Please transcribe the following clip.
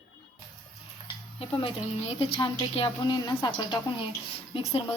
हे पण मैत्रिणी, इथे छानपैकी आपण ना साखर टाकून हे मिक्सरमधून.